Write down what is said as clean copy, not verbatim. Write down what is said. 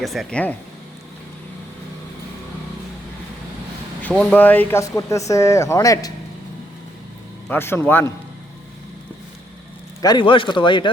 গেছে আর কি। হ্যাঁ, সুমন ভাই কাজ করতেছে হর্নেট ভার্সন 1। গাড়ির বয়স কত ভাই এটা?